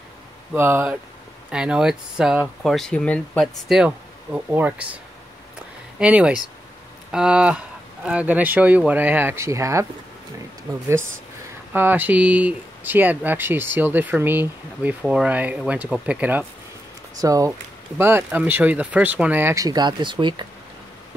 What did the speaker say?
But I know it's, of course, human, but still, orcs. Anyways, I'm gonna show you what I actually have. Right, move this. She had actually sealed it for me before I went to go pick it up. So, but let me show you the first one I actually got this week.